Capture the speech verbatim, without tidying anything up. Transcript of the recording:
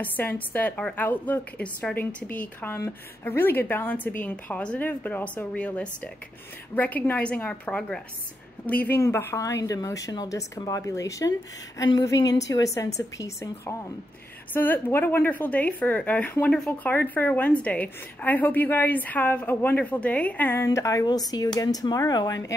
A sense that our outlook is starting to become a really good balance of being positive, but also realistic, recognizing our progress, leaving behind emotional discombobulation, and moving into a sense of peace and calm. So that, what a wonderful day for a wonderful card for a Wednesday. I hope you guys have a wonderful day, and I will see you again tomorrow. I'm